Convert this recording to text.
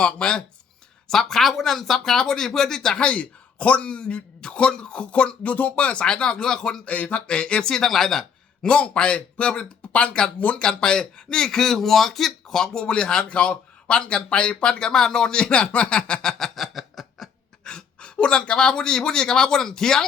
อกไหม สับขาผู้นั้นสับขาผู้นี้เพื่อที่จะให้คนยูทูบเบอร์สายนอกหรือว่าคน FC ทั้งหลายน่ะงงไปเพื่อปั้นกันหมุนกันไป นี่คือหัวคิดของผู้บริหารเขา ปั้นกันไปปั้นกันมาโน่นนี่นั่นมา ผู้นั้นก็ว่าผู้นี้ผู้นี้ก็ว่าผู้นั้นเถียง